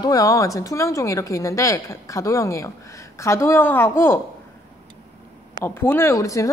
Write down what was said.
가도형, 지금 투명종이 이렇게 있는데 가도형이에요. 가도형하고 본을 우리 지금.